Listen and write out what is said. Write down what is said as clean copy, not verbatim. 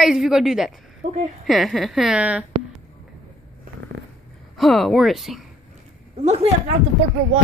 If you go do that. Okay. Huh, where is he? Luckily, I found the purple water.